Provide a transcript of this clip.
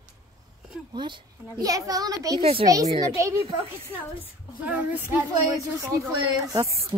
What? Yeah, it fell on a baby's face and the baby broke its nose. Oh, risky plays, risky plays. That's